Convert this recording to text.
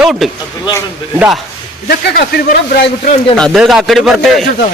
ഉണ്ട്. എന്താ? ഇതൊക്കെ കക്കിടിപ്പുറം ഇബ്രാഹിംകുട്ടിയുടെ വണ്ടിയാണ്. അത് കക്കടിപ്പുറത്ത്.